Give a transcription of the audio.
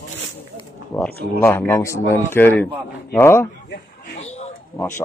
تبارك الله، اللهم صل على الكريم. ها ما شاء.